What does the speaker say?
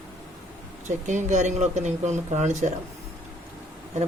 ചെക്കിങ്ങും കാര്യങ്ങളൊക്കെ നിങ്ങൾക്കൊന്ന് കാണിച്ചു തരാം. അതിന്.